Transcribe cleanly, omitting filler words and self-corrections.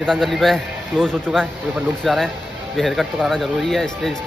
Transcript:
गीतांजलि पे क्लोज हो चुका है, अभी अपन लोग जा रहे हैं। ये हेयर कट तो कराना जरूरी है, इसलिए।